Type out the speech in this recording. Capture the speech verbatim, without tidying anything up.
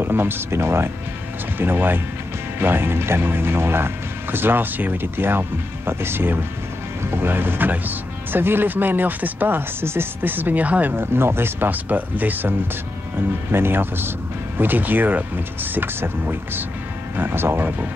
Couple of months has been all right, because we've been away writing and demoing and all that. Because last year we did the album, but this year we're all over the place. So have you lived mainly off this bus? Is this this has been your home? Uh, not this bus, but this and and many others. We did Europe and we did six, seven weeks. That was horrible.